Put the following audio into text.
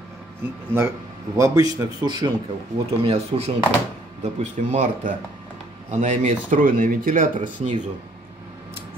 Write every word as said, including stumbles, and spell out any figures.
На, в обычных сушилках, вот у меня сушилка, допустим, Марта, она имеет встроенный вентилятор снизу.